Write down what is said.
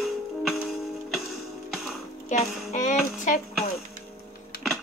Yes, and checkpoint.